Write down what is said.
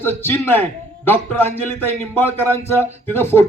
चिन्ह आहे डॉक्टर अंजलीताई निंबाळकरांचं, तिथं फोटो.